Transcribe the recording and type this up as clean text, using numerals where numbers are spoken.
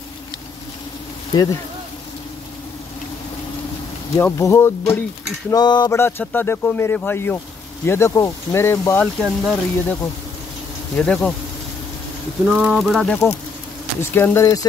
ये यहाँ बहुत बड़ी, इतना बड़ा छत्ता देखो मेरे भाइयों। ये देखो मेरे बाल के अंदर, ये देखो, ये देखो इतना बड़ा, देखो इसके अंदर ऐसे।